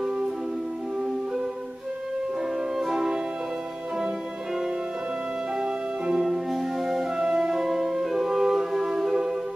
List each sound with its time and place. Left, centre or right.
2.8 s music: centre
5.6 s music: centre
6.2 s music: centre